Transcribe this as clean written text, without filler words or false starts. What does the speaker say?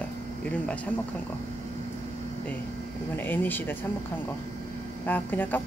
율마 삽목한 거. 네, 이거는 애니시다 삽목한 거. 막 그냥.